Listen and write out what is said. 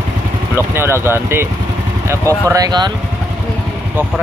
Bloknya udah ganti. Covernya kan? Cover.